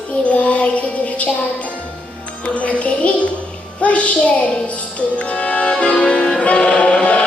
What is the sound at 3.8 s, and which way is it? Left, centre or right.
Speech, left.